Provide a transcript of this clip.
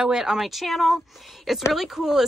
It on my channel. It's really cool. It